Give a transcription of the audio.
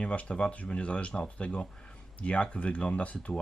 Ponieważ ta wartość będzie zależna od tego, jak wygląda sytuacja.